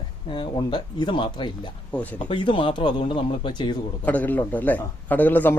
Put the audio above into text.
ഉണ്ട്, ഇത് മാത്രം ഇല്ല. ഓ ശരി. അപ്പൊ ഇത് മാത്രം അതുകൊണ്ട് നമ്മളിപ്പോൾ ചെയ്ത് കൊടുക്കും. കടകളിലുണ്ട് അല്ലേ? കടകളിൽ.